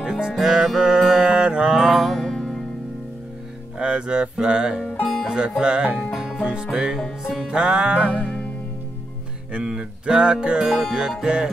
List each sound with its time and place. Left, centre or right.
0.0 s music: centre
0.7 s mantra: centre
1.9 s music: centre
2.2 s music: centre
3.7 s speech: centre
5.0 s music: centre
5.6 s music: centre
8.1 s music: left
9.5 s music: centre
10.9 s music: centre